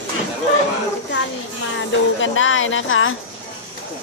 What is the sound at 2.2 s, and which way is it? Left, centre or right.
Speech, left.